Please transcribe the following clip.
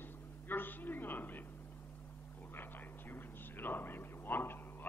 You're sitting on me. Oh, that's right. You can sit on me if you want to.